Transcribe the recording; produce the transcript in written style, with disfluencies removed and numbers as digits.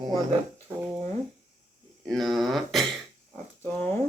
Kładę tu, No. A tą.